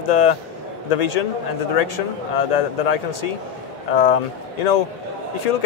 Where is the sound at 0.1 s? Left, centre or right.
Left.